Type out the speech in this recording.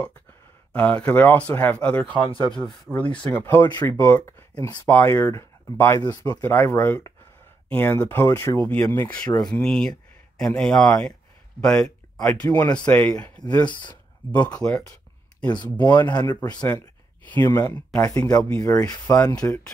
Because I also have other concepts of releasing a poetry book inspired by this book that I wrote, and the poetry will be a mixture of me and AI. But I do want to say this booklet is 100% human. And I think that'll be very fun to